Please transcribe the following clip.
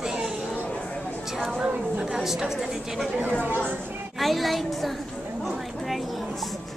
They tell about stuff that I didn't know. I like the librarians.